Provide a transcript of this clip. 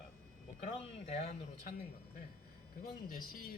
뭐 그런 대안으로 찾는 건데 그건 이제 시.